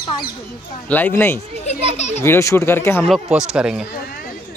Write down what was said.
Live नहीं, video shoot करके हम लोग पोस्ट करेंगे।